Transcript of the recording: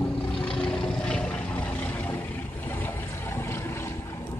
(no speech)